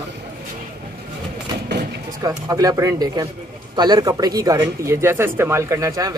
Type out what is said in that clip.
इसका अगला प्रिंट देखें, कलर कपड़े की गारंटी है, जैसा इस्तेमाल करना चाहें।